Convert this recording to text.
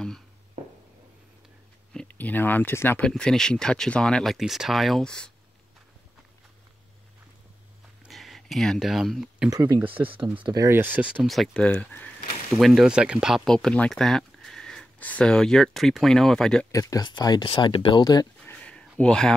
You know, I'm just now putting finishing touches on it, like these tiles. And improving the systems, the various systems, like the windows that can pop open like that. So Yurt 3.0, if I decide to build it, will have